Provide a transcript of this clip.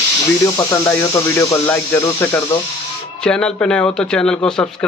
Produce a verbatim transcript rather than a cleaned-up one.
Video पसंद आई हो तो वीडियो को लाइक ज़रूर से कर दो, चैनल पे नए हो तो चैनल को सब्सक्राइब।